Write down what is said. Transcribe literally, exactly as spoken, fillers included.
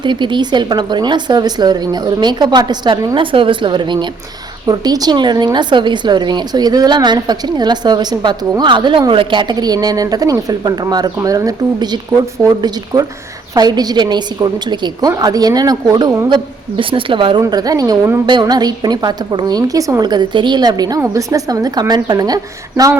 திருப்பி ரீசேல் பண்ண போகிறீங்களா சர்வீஸில் வருவீங்க. ஒரு மேக்கப் ஆர்டிஸ்ட்டாக இருந்தீங்கன்னா சர்வீஸில் வருவீங்க. ஒரு டீச்சிங்கில் இருந்தீங்கன்னா சர்வீஸில் வருவீங்க. ஸோ எது இதெல்லாம் மேனுஃபேக்சரிங், இதெல்லாம் சர்வீஸ்னு பார்த்துக்கோங்க. அதில் உங்களோட கேட்டகரி என்னென்னன்றதை நீங்கள் ஃபில் பண்ணுற மாதிரி இருக்கும். அதில் வந்து two digit code, four digit code, five digit N I C கோடுன்னு சொல்லி கேட்கும். அது என்னென்ன கோடு உங்கள் பிஸ்னஸில் வருன்றதை நீங்கள் ஒன் பை ஒன்னாக ரீட் பண்ணி பார்த்து போடுங்க. இன்கேஸ் உங்களுக்கு அது தெரியல அப்படின்னா உங்கள் பிஸ்னஸை வந்து கமெண்ட் பண்ணுங்கள். நான்.